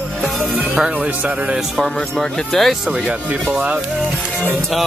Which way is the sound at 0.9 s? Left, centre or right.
Right.